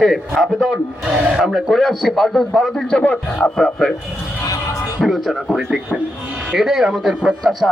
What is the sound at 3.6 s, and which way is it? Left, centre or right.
Speech, centre.